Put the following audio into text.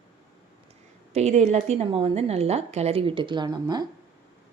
இப்போ இதை எல்லாத்தையும் நம்ம வந்து நல்லா கிளறி விட்டுக்கலாம் நம்ம.